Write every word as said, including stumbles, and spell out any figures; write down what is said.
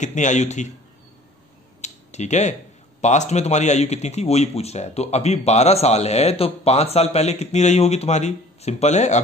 कितनी आयु थी, ठीक है, पास्ट में तुम्हारी आयु कितनी थी वो ही पूछ रहा है। तो अभी बारह साल है तो पांच साल पहले कितनी रही होगी तुम्हारी, सिंपल है।